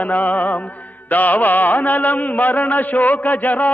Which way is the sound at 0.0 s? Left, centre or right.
Left.